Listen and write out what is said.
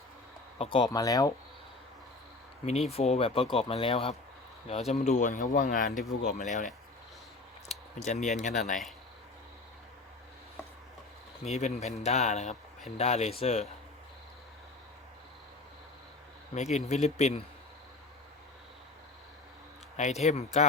ประกอบมาแล้ว Mini 4แบบประกอบมาแล้วครับ เดี๋ยวจะมาดูกันครับว่างานที่ประกอบมาแล้วเนี่ย มันจะเนียนขนาดไหน นี้เป็นแพนด้านะครับแพนด้าเลเซอร์ Make in Philippines item